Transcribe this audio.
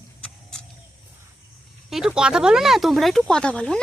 একটু কথা বলো না, তোমরা একটু কথা বলো না।